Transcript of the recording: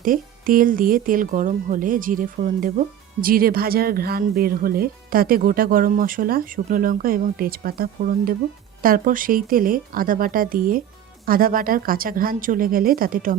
তেল দিয়ে তেল গরম হলে জিরে ফোড়ন দেব। জিরে ভাজার ঘ্রাণ বের হলে তাতে গোটা গরম মশলা, শুকনো লঙ্কা এবং তেজপাতা ফোড়ন দেব। তারপর সেই তেলে আদা বাটা দিয়ে আদা বাটার কাঁচা ঘ্রাণ চলে গেলে তাতে।